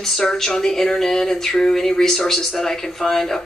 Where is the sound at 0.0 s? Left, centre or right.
Centre.